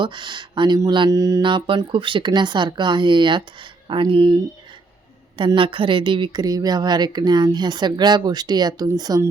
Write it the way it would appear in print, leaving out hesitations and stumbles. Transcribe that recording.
आणि मुलांना पण खूप शिकण्यासारखं आहे यात आणि त्यांना खरेदी विक्री, व्यावहारिक ज्ञान ह्या सगळ्या गोष्टी यातून.